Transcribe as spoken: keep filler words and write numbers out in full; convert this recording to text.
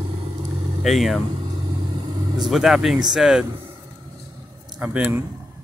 A M. With that being said, I've been